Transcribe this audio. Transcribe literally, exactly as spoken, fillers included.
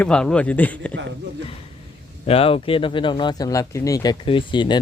ฝากรวดอยู่ดิ เออโอเคเนาะพี่น้องเนาะสำหรับคลิปนี้ก็คือสี